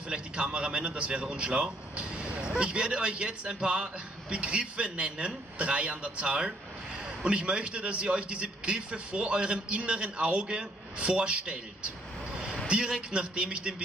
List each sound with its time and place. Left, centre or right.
0.1 s a man's voice: right
12.6 s a man's voice: centre